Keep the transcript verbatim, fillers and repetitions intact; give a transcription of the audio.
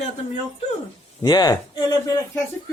Adım yoktu. Niyə? Elə belə kəsib.